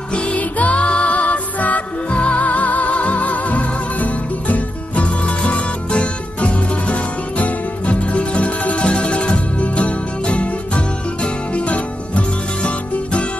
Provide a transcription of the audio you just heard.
Ti gasat na.